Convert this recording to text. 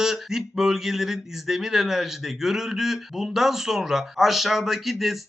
Dip bölgelerin İzdemir Enerji'de görüldüğü, bundan sonra aşağıdaki destek